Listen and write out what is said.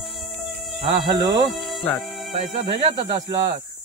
हाँ हेलो, लाख पैसा भेजा था 10 लाख।